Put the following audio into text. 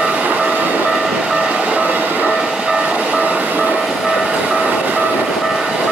(no speech)